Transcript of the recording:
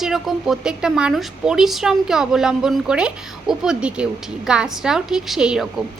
যেরকম প্রত্যেকটা মানুষ পরিশ্রমকে অবলম্বন করে উপর দিকে উঠি, গাছটাও ঠিক সেই রকম।